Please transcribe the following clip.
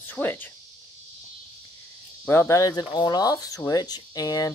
Switch. Well, that is an on-off switch, and